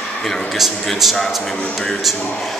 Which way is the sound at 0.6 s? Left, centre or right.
Centre.